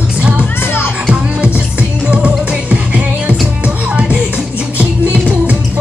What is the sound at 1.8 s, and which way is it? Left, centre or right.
Music, right.